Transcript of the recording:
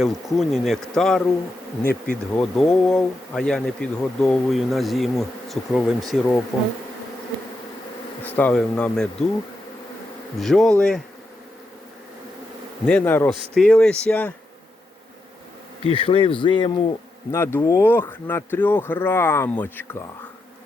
Пилку, ні нектару не підгодовував, а я не підгодовую на зиму цукровим сиропом. Ставив на меду. Бджоли не наростилися, пішли в зиму на двох, на трьох рамочках.